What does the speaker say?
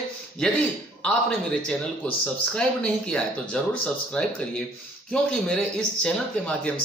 यदि आपने मेरे चैनल को सब्सक्राइब नहीं किया है तो जरूर सब्सक्राइब करिए, क्योंकि मेरे इस चैनल के माध्यम।